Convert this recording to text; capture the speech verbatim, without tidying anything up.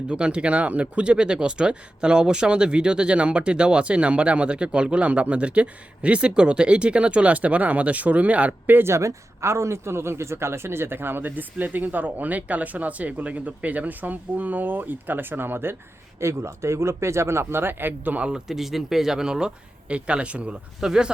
দোকান ঠিকানা আপনি খুঁজে পেতে কষ্ট হয়, তাহলে অবশ্যই আমাদের ভিডিওতে যে নাম্বারটি দেওয়া আছে এই নাম্বারে আমাদেরকে কল করলে আমরা আপনাদেরকে রিসিভ করবো। তো এই ঠিকানা চলে আসতে পারেন আমাদের শোরুমে, আর পেয়ে যাবেন আরও নিত্য নতুন কিছু কালেকশন। এই যে দেখেন আমাদের ডিসপ্লেতে কিন্তু আরও অনেক কালেকশন আছে, এগুলো কিন্তু পেয়ে যাবেন সম্পূর্ণ ঈদ কালেকশন আমাদের এগুলো। তো এগুলো পেয়ে যাবেন আপনারা একদম আল্লাহ তিরিশ দিন পেয়ে যাবেন হলো এই কালেকশনগুলো। তো ভিউয়ার্স।